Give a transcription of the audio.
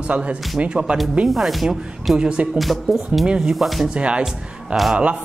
Lançado recentemente, um aparelho bem baratinho que hoje você compra por menos de R$ 400 lá.